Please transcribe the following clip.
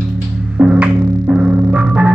(no speech)